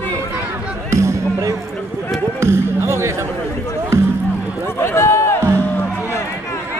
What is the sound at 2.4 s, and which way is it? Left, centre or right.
Speech, right.